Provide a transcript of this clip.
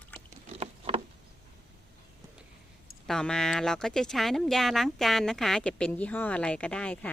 ต่อมาเราก็จะใช้น้ำยาล้างจานนะคะ จะเป็นยี่ห้ออะไรก็ได้ค่ะ